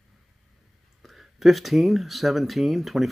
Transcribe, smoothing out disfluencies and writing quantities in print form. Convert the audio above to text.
15, 17, 25.